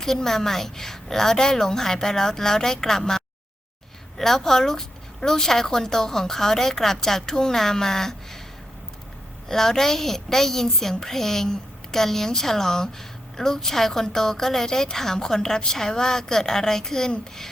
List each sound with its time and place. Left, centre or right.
0.0 s a woman's voice: centre
9.5 s a woman's voice: centre